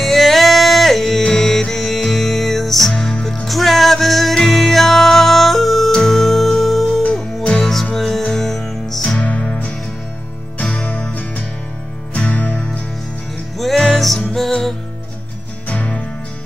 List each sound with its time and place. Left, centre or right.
0.0 s music: centre
7.4 s music: centre
7.7 s music: centre
9.2 s music: left
13.6 s music: centre
15.7 s music: left